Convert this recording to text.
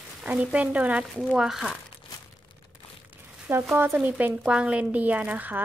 อันนี้เป็นโดนัทวัวค่ะ แล้วก็จะมีเป็นกวางเรนเดียร์นะคะ